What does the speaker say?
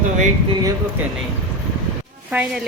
તો વેઇટ કરી શકો કે નહીં? ફાઇનલી.